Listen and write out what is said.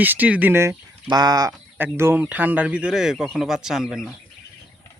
বৃষ্টির দিনে বা একদম ঠান্ডার ভিতরে কখনো বাচ্চা আনবেন না।